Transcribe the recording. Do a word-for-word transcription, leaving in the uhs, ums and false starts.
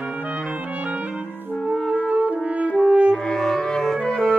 (no speech)